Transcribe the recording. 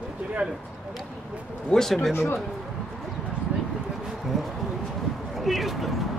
8 минут.